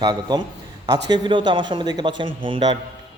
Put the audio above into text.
স্বাগতম। আজকের ভিডিওতে আমার সামনে দেখতে পাচ্ছেন হোন্ডা।